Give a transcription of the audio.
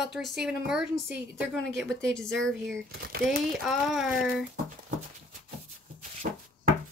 To receive an emergency, they're going to get what they deserve here. They are.